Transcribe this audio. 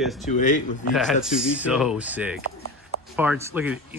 PS28 with That's so sick. Parts, look at it.